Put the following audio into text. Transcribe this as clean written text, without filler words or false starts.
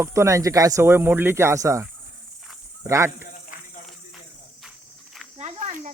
बघतो ना यांची काय सवय मोडली की असा राट. राजू आणला.